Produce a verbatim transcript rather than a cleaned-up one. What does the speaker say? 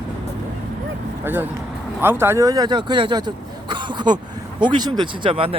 아니, 아니. 아무것도 아니요, 아니요, 저, 그냥, 저, 저, 그, 그, 호기심도 진짜 많네.